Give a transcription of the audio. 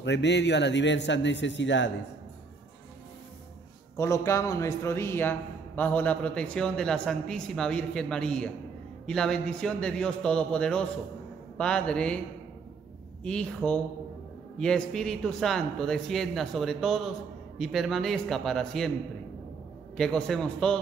Remedio a las diversas necesidades. Colocamos nuestro día bajo la protección de la Santísima Virgen María y la bendición de Dios Todopoderoso, Padre, Hijo y Espíritu Santo, descienda sobre todos y permanezca para siempre. Que gocemos todos.